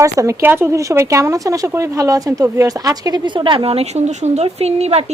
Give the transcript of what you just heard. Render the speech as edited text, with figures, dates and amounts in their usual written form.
আমি কেয়া চৌধুরী, সবাই কেমন আছেন? আশা করি ভালো আছেন। তো ভিউয়ার্স, আজকের এপিসোডে আমি অনেক সুন্দর সুন্দর ফিন্নি বাটি।